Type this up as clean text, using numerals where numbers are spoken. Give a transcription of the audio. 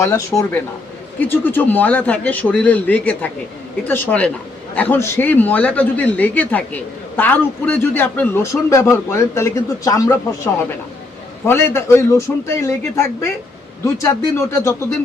ময়লা সরবে না। কিছু কিছু ময়লা থাকে শরীরে লেগে থাকে, এটা সরে না। এখন সেই ময়লাটা যদি লেগে থাকে, তার উপরে যদি আপনি লোশন ব্যবহার করেন তাহলে কিন্তু চামড়া ফর্সা হবে না। ফলে ওই লোশনটাই লেগে থাকবে 2-4 দিন, ওটা যতদিন।